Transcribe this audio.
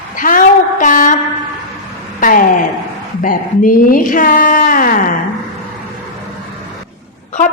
เท่ากับ 8 แบบนี้ค่ะ